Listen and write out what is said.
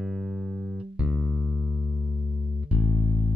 (no speech)